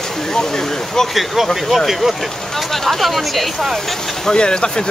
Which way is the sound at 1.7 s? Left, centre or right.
Centre.